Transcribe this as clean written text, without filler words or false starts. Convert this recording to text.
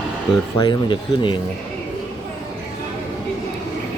เปิดไฟแล้วมันจะขึ้นเอง